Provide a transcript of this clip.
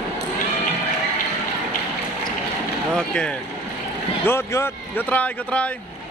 Oke. Good, good. Good try, good try.